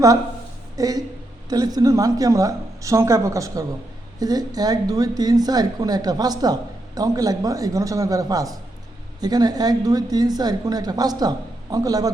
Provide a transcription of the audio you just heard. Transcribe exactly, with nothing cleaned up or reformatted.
এবার এই টেলিচিহ্নের মানকে আমরা সংখ্যায় প্রকাশ করব। এই যে এক দুই তিন চার কোনো একটা পাঁচটা অঙ্কে লাগবা এই গণসংখ্যা করে পাঁচ। এখানে এক দুই তিন চার কোনো একটা পাঁচটা অঙ্ক লাগবা।